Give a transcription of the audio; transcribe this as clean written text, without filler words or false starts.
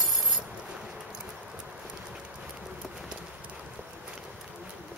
(no speech)